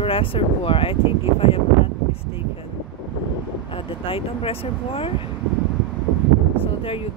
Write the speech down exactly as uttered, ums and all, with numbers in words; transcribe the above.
Reservoir, I think, if I am not mistaken. Uh, the Titan Reservoir. So there you